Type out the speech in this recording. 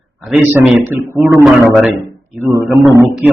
அதே சமயத்தில் கூடுமான வரை இது ரொம்ப முக்கியம்.